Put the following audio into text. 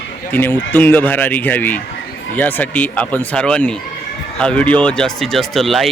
तिने उत्तुंग भरारी घ्यावी यासाठी आपण सर्वांनी हा व्हिडिओ जास्तीत जास्त लाईक.